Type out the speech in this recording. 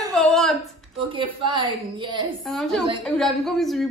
For what? Okay, fine. Yes. And I'm sure it would have been coming to.